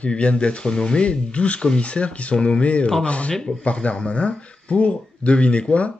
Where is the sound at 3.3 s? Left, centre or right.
Left.